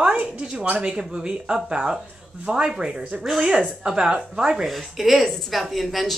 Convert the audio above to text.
Why did you want to make a movie about vibrators? It really is about vibrators. It is. It's about the invention.